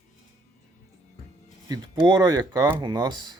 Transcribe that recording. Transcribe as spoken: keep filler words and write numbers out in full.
Підпора, яка у нас.